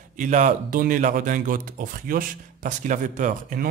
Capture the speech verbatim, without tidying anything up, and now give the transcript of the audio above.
Il a donné la redingote aux Frioches parce qu'il avait peur et non.